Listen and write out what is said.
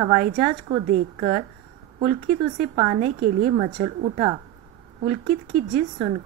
हवाई जहाज को देखकर पुलकित उसे पाने के लिए मचल उठा। पुलकित की जिद सुन।